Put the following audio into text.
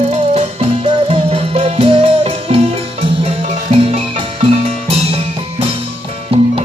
Berupa cerita.